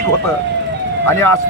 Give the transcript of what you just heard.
होतं आणि आज.